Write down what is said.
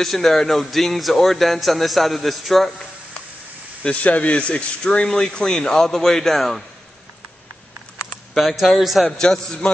There are no dings or dents on this side of this truck. This Chevy is extremely clean all the way down. Back tires have just as much.